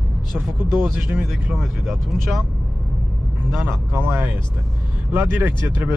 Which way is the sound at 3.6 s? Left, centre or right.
Right.